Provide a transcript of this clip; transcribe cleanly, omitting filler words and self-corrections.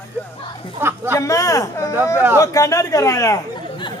எம்மா, ஓ கண்ணாடிக்காராயா.